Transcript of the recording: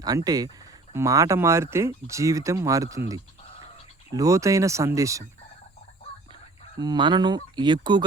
అంటే మాట మారితే జీవితం మారుతుంది. లోతైన సందేశం. మనను ఎక్కువగా.